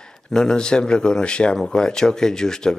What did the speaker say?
Noi non sempre conosciamo ciò che è giusto.